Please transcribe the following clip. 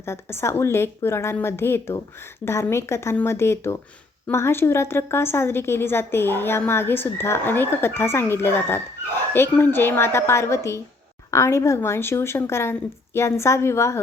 असा उल्लेख पुराणांमध्ये येतो, धार्मिक कथांमध्ये येतो. महाशिवरात्र का साजरी केली जाते यामागे सुद्धा अनेक कथा सांगितल्या जातात. एक म्हणजे माता पार्वती आणि भगवान शिवशंकरां यांचा विवाह.